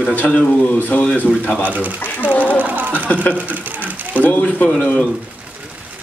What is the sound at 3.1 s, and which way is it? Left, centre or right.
Speech, left.